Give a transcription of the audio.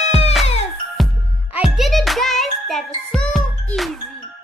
Yes! I did it, guys. That was so easy.